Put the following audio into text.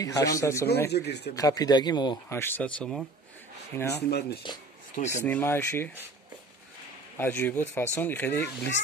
800 сомон. Қапидаги мо 800 сомон. Ина снимающий, аҷоибот фасон, хеле.